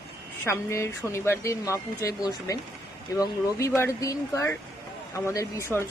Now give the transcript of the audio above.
সামনের শনিবার দিন মা পুজোয় বসবেন এবং রবিবার দিনকার আমাদের বিসর্জন।